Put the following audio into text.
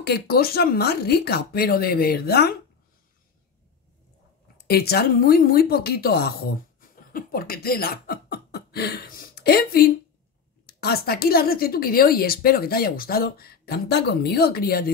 Qué cosa más rica, pero de verdad, echar muy, muy poquito ajo, porque tela. En fin, hasta aquí la recetuki de hoy, espero que te haya gustado. Canta conmigo, cría.